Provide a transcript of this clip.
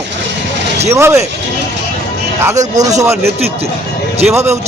যেভাবে আগের পৌরসভার নেতৃত্বে যেভাবে হচ্ছে।